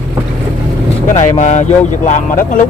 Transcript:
Cái này mà vô việc làm mà đất nó lún.